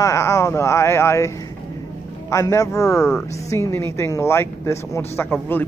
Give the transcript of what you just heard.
I don't know. I never seen anything like this on just like a really